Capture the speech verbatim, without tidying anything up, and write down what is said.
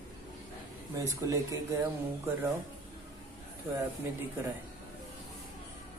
मैं इसको लेके गया, मूव कर रहा हूँ तो ऐप में दिख रहा है।